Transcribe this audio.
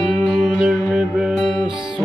The river.